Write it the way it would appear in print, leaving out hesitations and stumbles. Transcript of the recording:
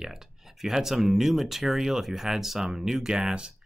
Yet. If you had some new material, if you had some new gas,